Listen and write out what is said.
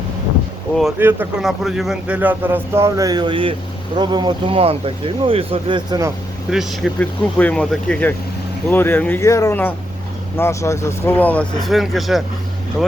От, і тако напроти вентилятора ставлю і робимо туман такий. Ну і, соответственно, трішечки підкупуємо таких, як Глорія Мігеровна, наша ось сховалася. Свинки ще.